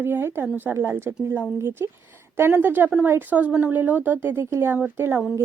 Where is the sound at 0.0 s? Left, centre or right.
Right.